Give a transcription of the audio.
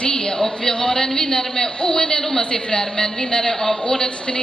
Och vi har en vinnare med oeniga domarsiffror, men vinnare av årets turnering.